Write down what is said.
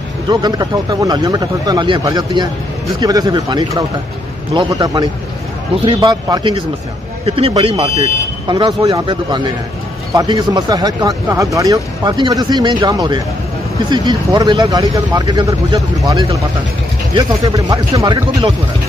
जो गंद इकट्ठा होता है वो नालियों में इकट्ठा होता है, नालियाँ भर जाती हैं, जिसकी वजह से फिर पानी खड़ा होता है, ब्लॉक होता है पानी। दूसरी बात, पार्किंग की समस्या। इतनी बड़ी मार्केट, 1500 यहाँ पे दुकानें हैं, पार्किंग की समस्या है। कहाँ कहाँ गाड़ियाँ पार्किंग की वजह से ही मेन जाम हो रहे हैं। किसी की फोर व्हीलर गाड़ी के मार्केट के अंदर घुस जाए तो फिर बाहर नहीं निकल पाता है। ये सबसे बड़ी, इससे मार्केट को भी लॉस हो रहा है।